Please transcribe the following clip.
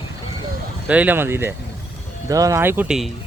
7 kilo മതിയില്ലേ? ഇതാ നായ്ക്കുട്ടി.